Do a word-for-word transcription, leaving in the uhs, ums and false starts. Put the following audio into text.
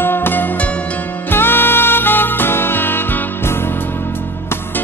(no speech)